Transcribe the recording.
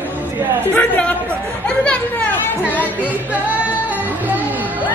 Yeah. Everybody now. Happy birthday.